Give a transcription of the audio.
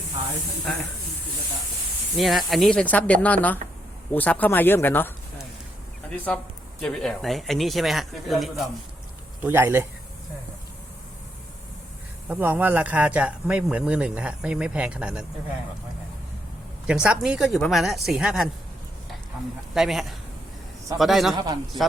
ขาย นี่นะ อันนี้เป็น sub Denon เนาะอู sub เข้ามาเยอะเหมือนกันเนาะ ใช่อันนี้ sub JBL ไหนอันนี้ใช่ไหมฮะ JBL ตัวด ตัวใหญ่เลย ใช่ครับ รับรองว่าราคาจะไม่เหมือนมือหนึ่งนะฮะ ไม่แพงขนาดนั้น ไม่แพงหรอกไม่แพง อย่าง sub นี้ก็อยู่ประมาณนะ4-5 พัน ทำฮะ ได้ไหมฮะ ก็ได้เนาะ 4-5,000 sub.